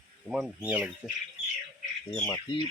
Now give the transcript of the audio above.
ইমান ধুনীয়া লাগিছে। এই মাটি।